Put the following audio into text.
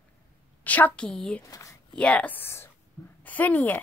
Chucky. Yes. Phineas.